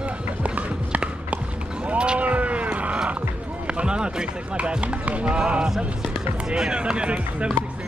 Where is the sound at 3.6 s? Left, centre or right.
Right.